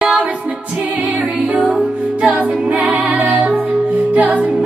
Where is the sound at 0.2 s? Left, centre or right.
Right.